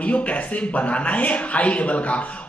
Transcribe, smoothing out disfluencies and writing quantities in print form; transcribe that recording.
Video कैसे बनाना है high level का।